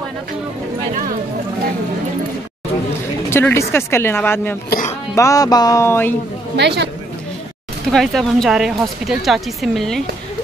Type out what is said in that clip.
चलो डिस्कस कर लेना बाद में अब। Bye bye. तो गाइस अब हम जा रहे हैं हॉस्पिटल चाची से मिलने।